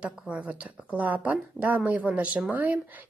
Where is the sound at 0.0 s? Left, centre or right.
Right.